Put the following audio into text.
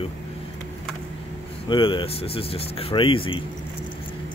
Look at this. This is just crazy.